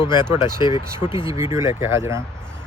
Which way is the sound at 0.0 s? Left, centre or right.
Centre.